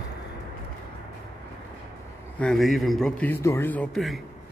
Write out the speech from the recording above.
Man, they even broke these doors open.